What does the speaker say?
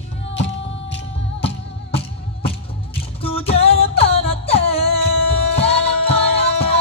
Tu tiene para te.